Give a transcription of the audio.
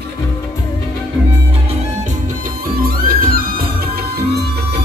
(no speech)